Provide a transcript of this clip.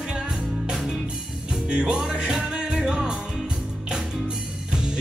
И воры хамелеон.